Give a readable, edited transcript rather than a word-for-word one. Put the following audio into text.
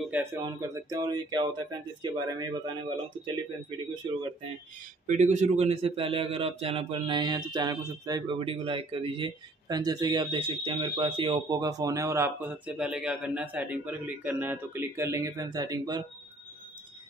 को कैसे ऑन कर सकते हैं और ये क्या होता है फ्रेंड्स, इसके बारे में ही बताने वाला हूँ। तो चलिए फ्रेंड्स वीडियो को शुरू करते हैं। वीडियो को शुरू करने से पहले अगर आप चैनल पर नए हैं तो चैनल को सब्सक्राइब और वीडियो को लाइक कर दीजिए। फ्रेंड्स जैसे कि आप देख सकते हैं मेरे पास ये ओप्पो का फ़ोन है और आपको सबसे पहले क्या करना है, सेटिंग पर क्लिक करना है। तो क्लिक कर लेंगे फ्रेंड्स सेटिंग पर।